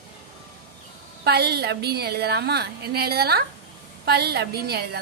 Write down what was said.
பல் அப்படின்னு எழுதலாமா? என்ன எழுதலாம்? பல் அப்படின்னு எழுதலாம்.